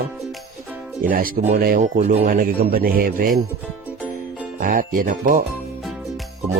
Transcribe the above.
Inayos ko muna yung kulungan ng gagamba ni Heaven. At yan na po.